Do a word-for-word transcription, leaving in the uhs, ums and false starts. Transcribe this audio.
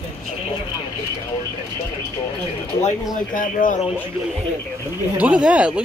Lightning like that, bro, I don't want you getting hit. You get hit. Look at that. Look.